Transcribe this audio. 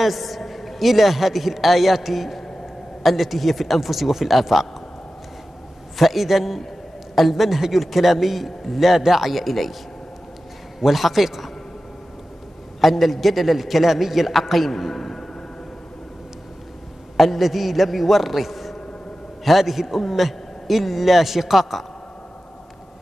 إلى هذه الآيات التي هي في الأنفس وفي الآفاق. فإذا المنهج الكلامي لا داعي إليه. والحقيقة أن الجدل الكلامي العقيم الذي لم يورث هذه الأمة إلا شقاقا.